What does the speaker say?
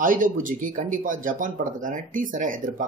ஆயுத பூஜைக்கு கண்டிப்பா ஜப்பான் படத்துக்கான டீசரை எதிர்பார்க்கலாம்.